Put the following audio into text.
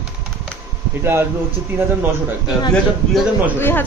এটা আসবে হচ্ছে 3900 টাকা, 2900 টাকা।